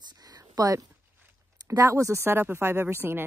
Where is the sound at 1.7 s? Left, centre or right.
Right.